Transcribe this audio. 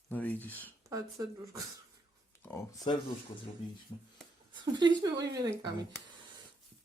No widzisz. Patrz, serduszko. O, serduszko zrobiliśmy. Zrobiliśmy moimi rękami.